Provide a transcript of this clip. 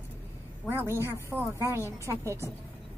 Well, we have four very intrepid.